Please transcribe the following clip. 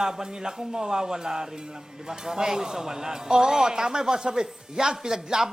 Nila kung mawawala rin lang, di ba? Mauwi sa wala, di ba? Oo, tama yung sabi. Yan, pinaglaban.